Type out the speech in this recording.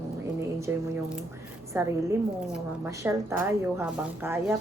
Ini-enjoy mo yung sarili mo, mamasyal tayo habang kaya.